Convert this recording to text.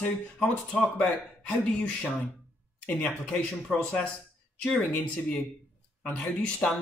I want to talk about how do you shine in the application process, during interview, and how do you stand